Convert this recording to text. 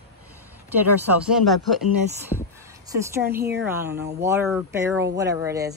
Did ourselves in by putting this cistern here. I don't know, water barrel, whatever it is.